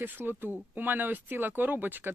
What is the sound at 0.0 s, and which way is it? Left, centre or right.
Speech, right.